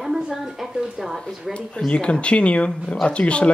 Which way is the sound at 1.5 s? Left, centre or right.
Left.